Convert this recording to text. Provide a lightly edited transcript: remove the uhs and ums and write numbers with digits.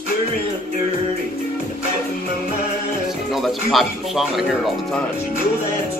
I know that's a popular song. I hear it all the time.